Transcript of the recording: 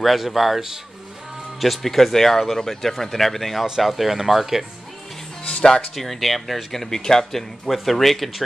Reservoirs, just because they are a little bit different than everything else out there in the market. Stock steering dampener is going to be kept in with the Racon.